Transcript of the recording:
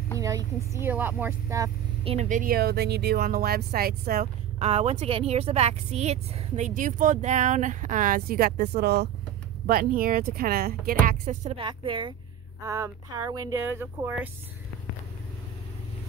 You know, you can see a lot more stuff in a video than you do on the website. So once again, here's the back seats. They do fold down, so you got this little button here to kind of get access to the back there. Power windows, of course.